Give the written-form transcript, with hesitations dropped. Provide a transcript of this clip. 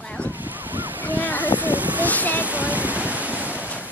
Yeah.